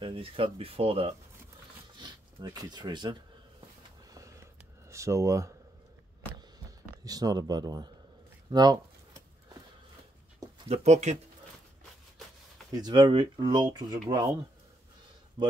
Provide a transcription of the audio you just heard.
And it had before that the Kitt Reason, so it's not a bad one. Now the pocket is very low to the ground, but